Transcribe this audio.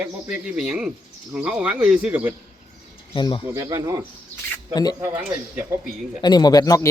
บ่เป๊กนี่เป็นหยังของเฮาวางไว้ซื่อๆก็เบิด เห็นบ่ หม้อแบตบ้านเฮา อันนี้ ถ้าวางไว้จะพอปีจังซี่ อันนี้หม้อแบตน็อก